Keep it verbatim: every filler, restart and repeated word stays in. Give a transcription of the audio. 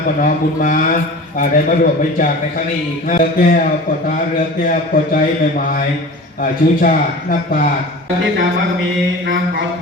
ปนอมบุญมาอ่าได้มาร่วมบริจาคในครั้งนี้อีกห้าเรือแก้วปตาเรือแก้วปใจใหม่ๆอ่าชูชาตินักปราชญ์ที่ตามมาก็มีนางพร